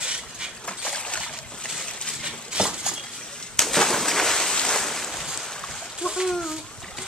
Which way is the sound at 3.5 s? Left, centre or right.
Centre.